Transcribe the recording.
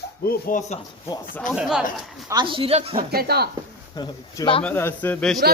Bu Passat. Passat. Aşiret paketa. Kilometresi 5.